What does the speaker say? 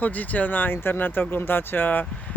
Chodzicie na internet, oglądacie.